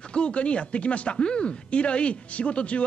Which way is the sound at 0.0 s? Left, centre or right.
Left.